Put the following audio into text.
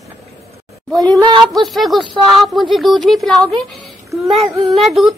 बोली माँ आप मुझसे गुस्सा, आप मुझे दूध नहीं पिलाओगे, मैं दूध।